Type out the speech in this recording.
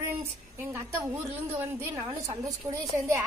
Friends, எங்கள் அத்தை ஊர்லேருந்து வந்து நானும் சந்தோஷ் கூடயே சேர்ந்து.